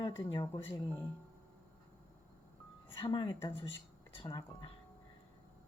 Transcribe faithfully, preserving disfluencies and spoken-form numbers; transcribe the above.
뛰어든 여고생이 사망했다는 소식 전하거나.